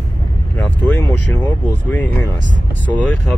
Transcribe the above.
Рафтуои мошинҳо бозгӯи ин аст. Солҳои.